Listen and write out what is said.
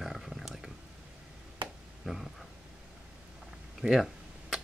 Powerful and I like them. No. But yeah.